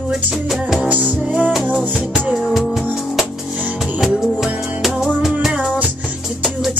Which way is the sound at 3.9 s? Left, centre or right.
Centre.